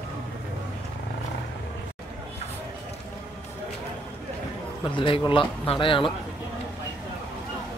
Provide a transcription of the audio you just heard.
അമ്പലത്തിലേക്കുള്ള നടയാണ്.